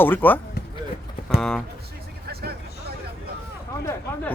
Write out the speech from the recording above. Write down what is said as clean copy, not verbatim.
우리 거야? 어. 가운데 가운데.